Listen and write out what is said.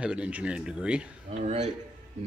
I have an engineering degree. All right.